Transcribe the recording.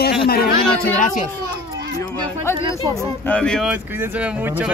Gracias, María. Buenas noches, gracias. Adiós, cuídense mucho.